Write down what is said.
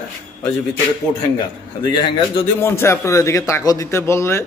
ওই যে ভিতরে কোট হ্যাঙ্গার, এদিকে হ্যাঙ্গার, যদি মন চায় আপনারা এদিকে তাকও দিতে বললে।